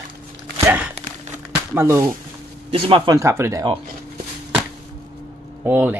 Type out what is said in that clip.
My little, this is my fun cop for the day. Oh, all that.